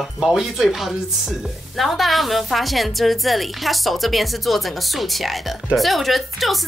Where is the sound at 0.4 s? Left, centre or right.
Centre.